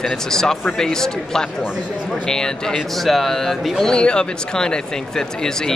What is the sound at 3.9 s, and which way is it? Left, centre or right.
Speech, centre.